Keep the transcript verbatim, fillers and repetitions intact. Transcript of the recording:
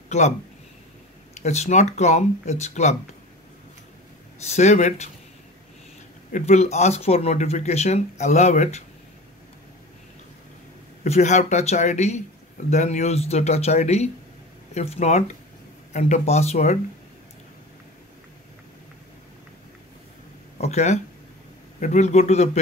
Club. It's not com, it's club. Save it. It will ask for notification, allow it. If you have Touch I D, then use the Touch I D. If not, enter password. Okay, it will go to the page.